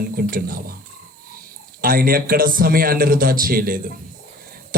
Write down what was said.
అనుకుంటున్నావా? ఆయన ఎక్కడ సమయాన్ని వృధా చేయలేదు.